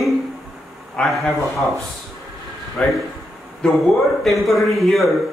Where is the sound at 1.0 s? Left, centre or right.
Centre.